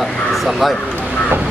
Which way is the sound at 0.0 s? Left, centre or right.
Centre.